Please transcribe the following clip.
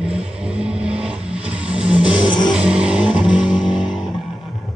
(no speech)